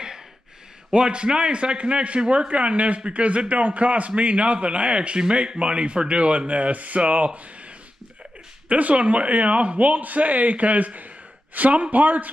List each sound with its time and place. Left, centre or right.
0.9 s a man's voice: right
8.6 s a man's voice: right
11.6 s speech: right
11.9 s speech: right